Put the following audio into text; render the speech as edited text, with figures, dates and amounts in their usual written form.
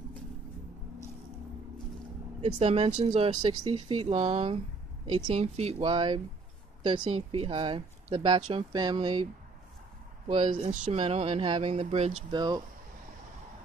Its dimensions are 60 feet long, 18 feet wide, 13 feet high. The Bartram family was instrumental in having the bridge built.